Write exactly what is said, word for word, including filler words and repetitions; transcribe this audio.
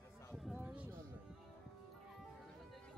İnşallah.